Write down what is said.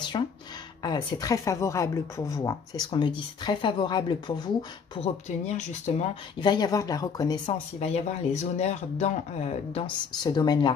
C'est très favorable pour vous, hein. C'est ce qu'on me dit, c'est très favorable pour vous pour obtenir justement, il va y avoir de la reconnaissance, il va y avoir les honneurs dans ce domaine-là.